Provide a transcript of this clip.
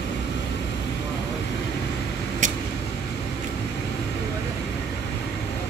(no speech)